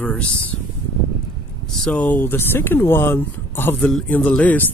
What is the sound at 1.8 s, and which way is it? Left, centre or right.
Speech, centre.